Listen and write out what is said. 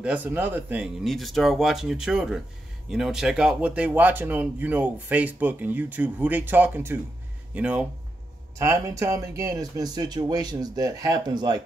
That's another thing. You need to start watching your children. You know, check out what they watching on, you know, Facebook and YouTube, who they talking to. You know, time and time again, there's been situations that happens like